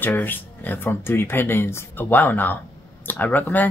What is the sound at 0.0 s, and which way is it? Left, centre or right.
Speech, left.